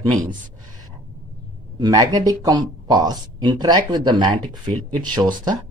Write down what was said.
Means magnetic compass interact with the magnetic field, it shows the